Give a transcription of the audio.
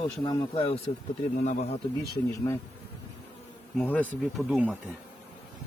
Що нам нуклеусів потрібно набагато більше, ніж ми могли собі подумати.